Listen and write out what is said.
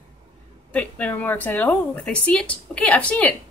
They were more excited. Oh, they see it? Okay, I've seen it.